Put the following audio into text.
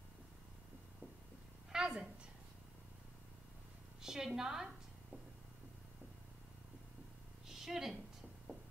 Hasn't. Should not. Shouldn't.